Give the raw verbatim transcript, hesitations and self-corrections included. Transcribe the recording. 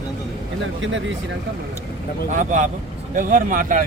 కింద కింద తీసినాక మళ్ళీ. ఆపు ఆపు, ఎవరు మాట్లాడ.